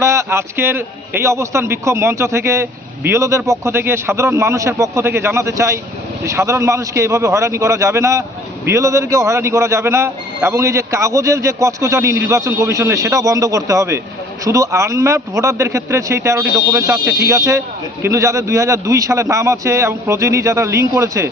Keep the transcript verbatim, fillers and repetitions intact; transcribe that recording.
আজকের এই অবস্থান বিক্ষোভ মঞ্চ থেকে বিএলওদের পক্ষ থেকে, সাধারণ মানুষের পক্ষ থেকে জানাতে চাই যে সাধারণ মানুষকে এইভাবে হয়রানি করা যাবে না, বিএলওদেরকেও হয়রানি করা যাবে না এবং এই যে কাগজের যে কচকচানি নির্বাচন কমিশনের, সেটাও বন্ধ করতে হবে। শুধু আনম্যাপড ভোটারদের ক্ষেত্রে সেই তেরোটি ডকুমেন্ট চাচ্ছে ঠিক আছে, কিন্তু যাদের দুই হাজার দুই সালে নাম আছে এবং প্রোজেনি যারা লিঙ্ক করেছে।